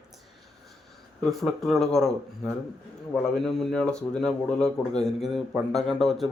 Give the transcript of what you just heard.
റിഫ്ലക്ടറുകൾ കുറവ്. എന്നാലും വളവിന് മുന്നേയുള്ള സൂചനാ ബോർഡുകളൊക്കെ കൊടുക്കുക. എനിക്കിത് പണ്ടൊക്കെ വെച്ച.